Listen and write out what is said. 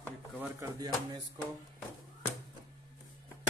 ये कवर कर दिया हमने इसको।